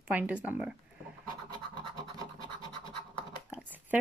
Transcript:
Find this number. That's